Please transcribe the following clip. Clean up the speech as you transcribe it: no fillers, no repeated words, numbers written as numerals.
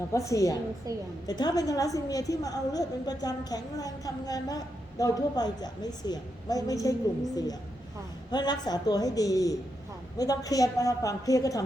ก็เสี่ยง เสี่ยง แต่ถ้าเป็นทาลัสซีเมียที่มาเอาเลือดเป็นประจำแข็งแรงทำงานได้ โดยทั่วไปจะไม่เสี่ยงไม่ใช่กลุ่มเสี่ยง ค่ะ เพราะรักษาตัวให้ดี ค่ะ ไม่ต้องเครียดมากความเครียดก็ทำ